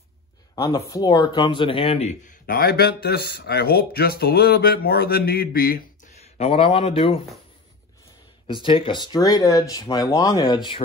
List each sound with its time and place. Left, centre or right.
0.6 s speech: centre
8.6 s speech: left